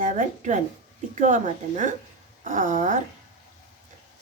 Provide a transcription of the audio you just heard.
11, 12. பிக்கோவாக மாற்றினா ஆர்.